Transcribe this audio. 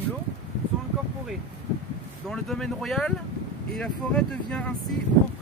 Sont incorporés dans le domaine royal et la forêt devient ainsi propriété.